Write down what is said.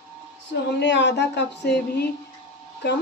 सो हमने आधा कप से भी कम।